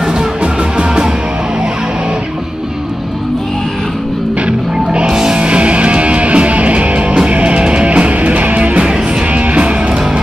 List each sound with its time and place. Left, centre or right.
0.4 s music: right
4.5 s music: right
5.1 s music: centre
5.4 s music: right